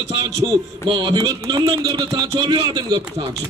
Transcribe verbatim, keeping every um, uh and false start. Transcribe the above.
चाहन्छु, म अभिनन्दन गर्न चाहन्छु, अभिवादन गर्न चाहन्छु।